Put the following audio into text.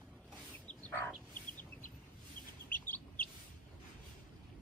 (no speech)